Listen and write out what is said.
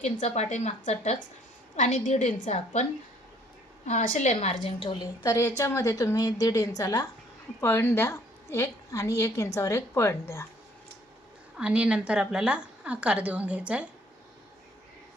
Inch पाठीमागचा Tux आणि 1.5 inch आपण शिलाई मार्जिन ठेवली. तर याच्यामध्ये तुम्ही 1.5 इंचाला पॉईंट द्या एक आणि 1 इंचावर एक पॉईंट द्या आणि नंतर आपल्याला आकार देऊन घ्यायचा आहे.